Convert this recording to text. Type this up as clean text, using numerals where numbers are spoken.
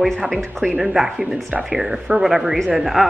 Always having to clean and vacuum and stuff here for whatever reason.